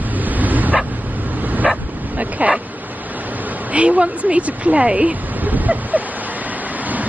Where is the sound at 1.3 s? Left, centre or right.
Right.